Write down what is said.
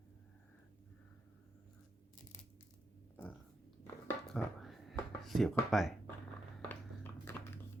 ก็ เสียบเข้าไป